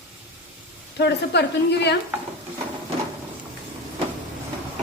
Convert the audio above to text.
थोडंसं परतून घेऊया.